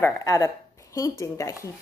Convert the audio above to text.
At a painting that he